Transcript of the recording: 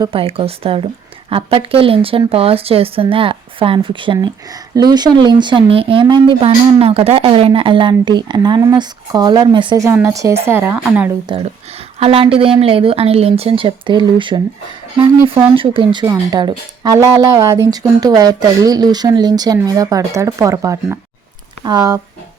పైకొస్తాడు. అప్పటికే లించన్ పాజ్ చేస్తుంది fan ఫిక్షన్ని. Lotion లించన్ని ఏమైంది, బాగానే ఉన్నావు కదా, ఎవరైనా ఎలాంటి anonymous caller message ఏమన్నా చేశారా అని అడుగుతాడు. అలాంటిదేం లేదు అని లించన్ చెప్తే లూషన్ నాకు నీ ఫోన్ చూపించు అంటాడు. అలా అలా వాదించుకుంటూ వైర్ తగిలి లూషన్ లించన్ మీద పడతాడు పొరపాటున. ఆ.